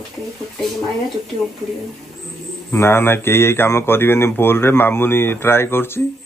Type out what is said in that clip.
ଫୁଟେଇକି ମାରିବା, ଚୁଟି ଉପୁଡ଼ିବ। ନା ନା, କେହି ଏଇ କାମ କରିବେନି ଭୁଲରେ। ମାମୁନି ଟ୍ରାଏ କରୁଛି।